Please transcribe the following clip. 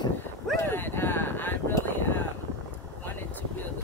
But I really wanted to build.